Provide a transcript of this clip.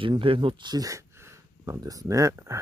巡礼の地なんですね。